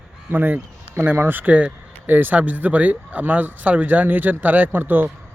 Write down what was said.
মানে মানে মানুষকে এই সার্ভিস দিতে পারি। আমার সার্ভিস যারা নিয়েছেন তারা একমাত্র।